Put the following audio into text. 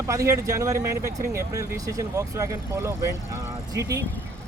17 January manufacturing, April registration Volkswagen Polo GT.